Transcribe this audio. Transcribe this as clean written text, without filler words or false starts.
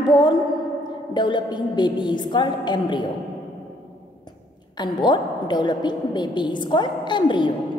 Unborn developing baby is called embryo. Unborn developing baby is called embryo.